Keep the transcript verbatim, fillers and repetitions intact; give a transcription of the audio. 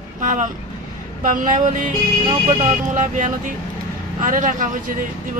মা বাম বাম নাই বলি নৌকো ডর মোলা বিয়া নদী আরে রাখা হয়েছে।